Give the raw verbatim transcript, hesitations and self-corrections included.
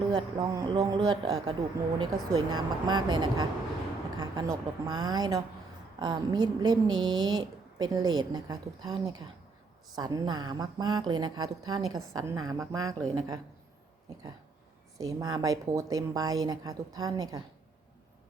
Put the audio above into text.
เลือดร่องร่องเลือดกระดูกงูนี่ก็สวยงามมากๆเลยนะคะนะคะกระหนกดอกไม้เนาะ มีดเล่มนี้เป็นเลสนะคะ ทุกท่านเนี่ยค่ะ สันหนามากๆเลยนะคะ ทุกท่านเนี่ยค่ะสันหนามากๆเลยนะคะ นี่ค่ะ เสมาใบโพเต็มใบนะคะ ทุกท่านเนี่ยค่ะ